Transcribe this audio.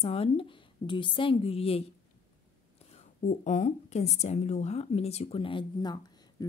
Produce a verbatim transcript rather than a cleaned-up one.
Du singulier. و en كنستعملوها ملي تيكون عندنا.